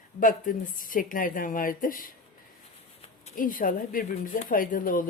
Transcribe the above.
Baktığınız çiçeklerden vardır. İnşallah birbirimize faydalı olur.